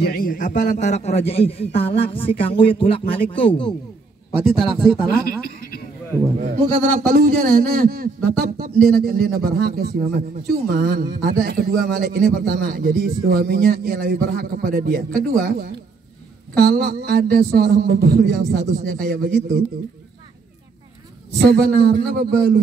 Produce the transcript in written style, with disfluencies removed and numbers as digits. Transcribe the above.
Raj'i. Apa lan talak raj'i? Talak si kanggo ye tulak malik ko. Berarti talak si talak dua. Mun talak telu jana, nah, tetap ndeqne berhak ya si mama. Cuman ada yang kedua malik, ini pertama. Jadi suaminya yang lebih berhak kepada dia. Kedua, kalau ada seorang bebalu yang statusnya kayak begitu, sebenarnya bebalu.